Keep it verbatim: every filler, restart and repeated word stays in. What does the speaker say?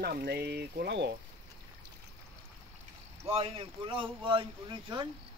Nằm này cô lâu rồi. Voi này cô lâu, voi cô lên sân.